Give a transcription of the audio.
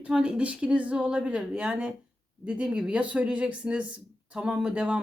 İhtimalle ilişkinizde olabilir. Yani dediğim gibi ya söyleyeceksiniz tamam mı devam.